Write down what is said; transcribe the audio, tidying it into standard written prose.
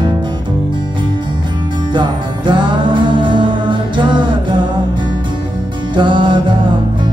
Da, da, da, da, da, da.